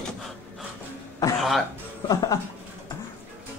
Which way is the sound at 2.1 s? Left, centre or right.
Left.